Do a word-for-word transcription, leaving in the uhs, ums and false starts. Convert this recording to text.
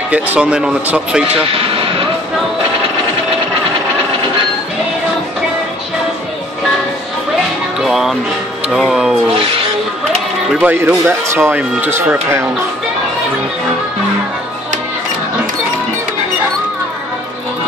Gets on then on the top feature. Go on. Oh, we waited all that time just for a pound.